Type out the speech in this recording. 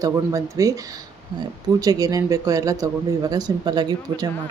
ತೊಗೊಂಡು ಬಂದ್ವಿ. ಪೂಜೆಗೆ ಏನೇನು ಬೇಕೋ ಎಲ್ಲ ತೊಗೊಂಡು ಇವಾಗ ಸಿಂಪಲ್ಲಾಗಿ ಪೂಜೆ.